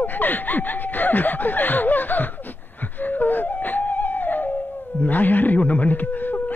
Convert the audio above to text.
நான் யாரு உன்னை மன்னிக்க?